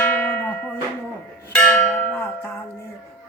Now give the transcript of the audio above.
হইল সবার কালে।